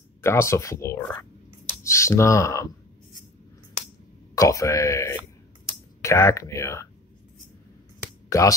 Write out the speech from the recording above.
Gossifleur, Snom, Koffing, Cacnea,